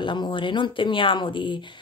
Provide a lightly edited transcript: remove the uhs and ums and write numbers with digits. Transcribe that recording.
All'amore, non temiamo di